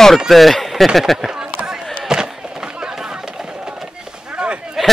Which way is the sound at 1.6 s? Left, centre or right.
Centre.